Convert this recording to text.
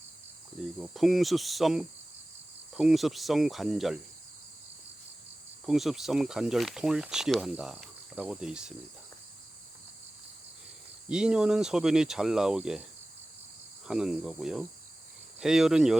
그리고 풍습성 관절통을 치료한다 라고 되어 있습니다. 이뇨는 소변이 잘 나오게 하는 거고요. 해열은